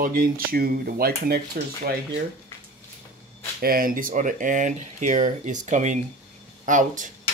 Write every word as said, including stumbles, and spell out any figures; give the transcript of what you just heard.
Plug into the Y connectors right here, and this other end here is coming out.